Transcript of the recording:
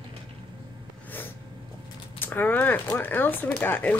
All right, what else do we got in